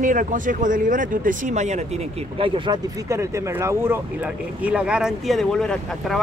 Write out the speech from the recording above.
Ir al Concejo Deliberante, ustedes sí mañana tienen que ir, porque hay que ratificar el tema del laburo y la garantía de volver a trabajar.